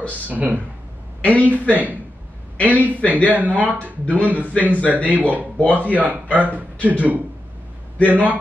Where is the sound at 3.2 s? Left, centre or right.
Right.